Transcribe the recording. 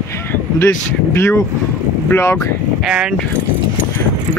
This view blog and.